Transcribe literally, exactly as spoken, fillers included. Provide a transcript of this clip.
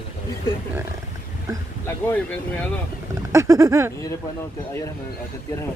La Goyo que regaló. Mire, pues no, que ayer me, ayer me